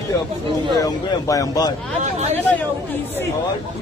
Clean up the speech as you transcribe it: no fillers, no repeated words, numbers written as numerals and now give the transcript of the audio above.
Ya kuongea ongea mbaya mbaya. Maneno ya UPC.